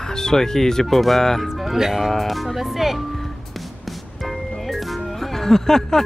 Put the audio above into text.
So here's your Boba. Yeah. Boba, sit. Good sit.